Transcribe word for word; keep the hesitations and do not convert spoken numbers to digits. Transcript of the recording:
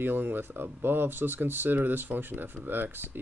Dealing with above. So let's consider this function f of x.